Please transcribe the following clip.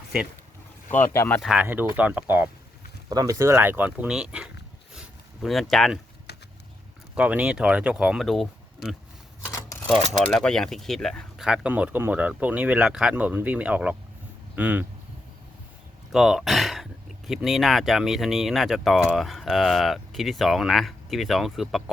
เสร็จ ก็จะมาถ่ายให้ดูตอนประกอบ ก็ต้องไปซื้อลายก่อนพรุ่งนี้ พรุ่งนี้วันจันทร์ ก็วันนี้ถอดให้เจ้าของมาดู ก็ถอดแล้วก็อย่างที่คิดแหละคลัตช์ก็หมดก็หมดอะพวกนี้เวลาคลัตช์หมดมันวิ่งไม่ออกหรอก ก็ คลิปนี้น่าจะมีเท่านี้น่าจะต่อ คลิปที่สองนะคลิปที่สองคือประกอบ